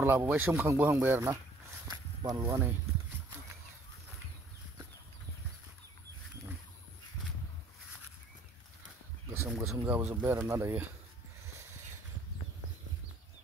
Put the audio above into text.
लाबोबाय, सोमखांबोहांबाय आरोना बानलुआ नै। गोसोम गोसोम जाबोजोब्बाय आरोना दायो।